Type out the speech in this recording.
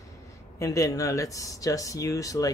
And then let's just use like